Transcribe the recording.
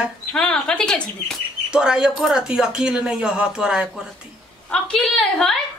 हां कथी कहै छथिन? तोरा एको रति अकील नहीं ह, तोरा एको रति अकील नहीं है।